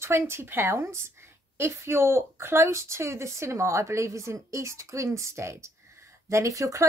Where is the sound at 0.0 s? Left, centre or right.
Right.